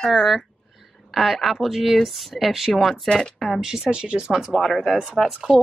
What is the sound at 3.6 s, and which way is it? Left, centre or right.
Speech, centre.